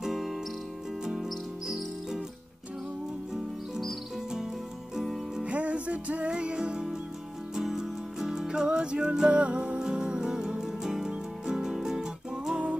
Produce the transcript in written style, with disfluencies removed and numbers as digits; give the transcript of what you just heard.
Don't hesitate, 'cause your love won't.